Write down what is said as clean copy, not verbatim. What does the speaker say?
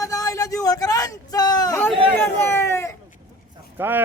अहिल्यादेवी होळकरांचा. काय?